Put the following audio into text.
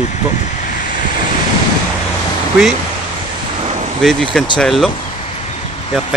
Tutto. Qui vedi il cancello è aperto.